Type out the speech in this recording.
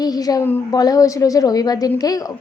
হিসাব বলা হয়েছিল যে রবিবার দিনকেই।